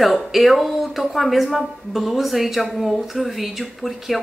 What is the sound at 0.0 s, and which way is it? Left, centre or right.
Speech, centre.